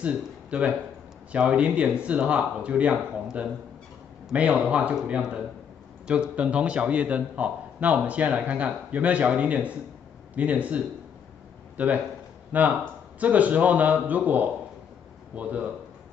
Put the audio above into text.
对不对？小于0.4的话，我就亮红灯；没有的话就不亮灯，就等同小夜灯。好，那我们现在来看看有没有小于0.4，0.4，对不对？那这个时候呢，如果我的